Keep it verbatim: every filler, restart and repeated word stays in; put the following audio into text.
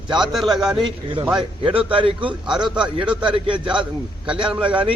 జాతరలో కానీ, మా ఏడో తారీఖు ఆరో తా- ఏడో తారీఖే జా కళ్యాణంలో కానీ.